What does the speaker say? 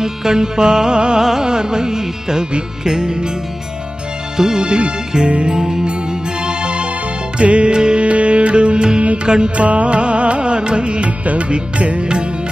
கண் பார்வை தவிக்க துடிக்க, தேடும் கண் பார்வை தவிக்க.